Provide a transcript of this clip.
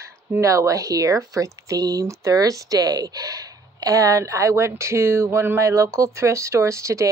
Noah here for Theme Thursday. And I went to one of my local thrift stores today.